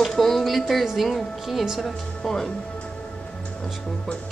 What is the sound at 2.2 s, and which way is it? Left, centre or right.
Speech, centre.